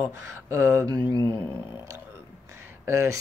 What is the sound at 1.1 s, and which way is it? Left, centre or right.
Speech, right.